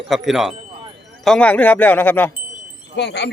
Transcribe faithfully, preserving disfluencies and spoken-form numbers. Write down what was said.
ครับพี่น้อง ท้องว่างด้วยครับแล้วนะครับเนาะ ท้องสาม